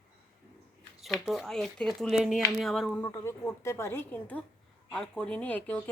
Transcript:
ছোটো এর থেকে তুলে নিয়ে আমি আবার অন্য টবে করতে পারি, কিন্তু আর করিনি। একে ওকে।